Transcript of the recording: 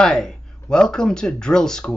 Hi, welcome to Drill School.